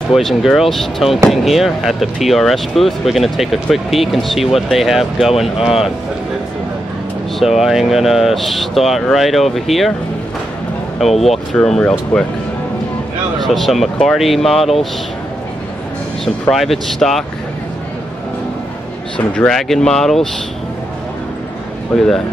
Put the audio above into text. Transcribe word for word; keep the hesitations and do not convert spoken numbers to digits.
Boys and girls, Tone King here at the P R S booth. We're gonna take a quick peek and see what they have going on. So I'm gonna start right over here and we'll walk through them real quick. So some McCarty models, some private stock, some Dragon models. Look at that.